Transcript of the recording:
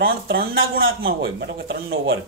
3 3ના ગુણાંકમાં હોય, મતલબ કે 3નો વર્ગ.